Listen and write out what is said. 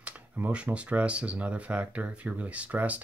Emotional stress is another factor. If you're really stressed,